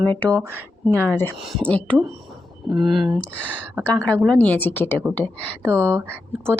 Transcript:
Tomato আর একটু কাঁকড়াগুলো নিয়েছি কেটে কুটে। তো।